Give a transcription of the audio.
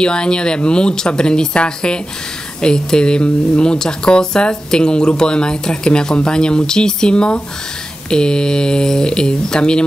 Año de mucho aprendizaje, de muchas cosas. Tengo un grupo de maestras que me acompaña muchísimo. También.